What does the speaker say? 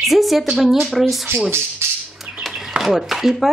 Здесь этого не происходит. Вот. И